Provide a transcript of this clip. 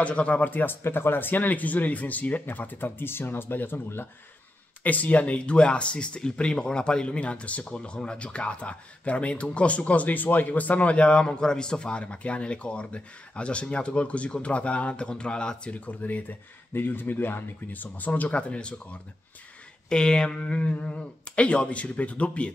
Ha giocato una partita spettacolare sia nelle chiusure difensive, ne ha fatte tantissime, non ha sbagliato nulla, e sia nei due assist, il primo con una palla illuminante, il secondo con una giocata, veramente un coast to coast dei suoi che quest'anno non gli avevamo ancora visto fare, ma che ha nelle corde. Ha già segnato gol così contro l'Atalanta, contro la Lazio, ricorderete, negli ultimi 2 anni, quindi insomma sono giocate nelle sue corde. E Jovic, ripeto, doppietta.